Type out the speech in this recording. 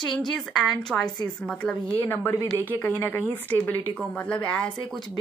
Changes and choices, मतलब ये number भी देखिए कहीं ना कहीं स्टेबिलिटी को, मतलब ऐसे कुछ।